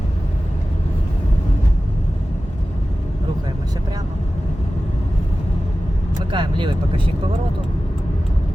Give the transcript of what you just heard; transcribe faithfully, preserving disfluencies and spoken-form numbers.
Рухаємося прямо. Вмикаємо лівий показчик повороту.